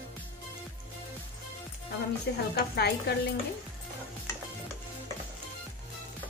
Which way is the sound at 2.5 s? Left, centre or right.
Left.